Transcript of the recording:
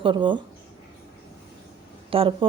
করব। তারপর।